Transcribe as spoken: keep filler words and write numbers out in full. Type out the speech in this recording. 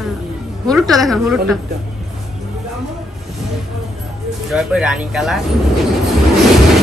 হলুদটা দেখেন, হলুদটা। Jaipur running colour.